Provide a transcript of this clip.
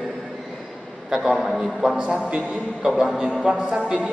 Các con mà nhìn quan sát kỹ, cộng đoàn nhìn quan sát kỹ.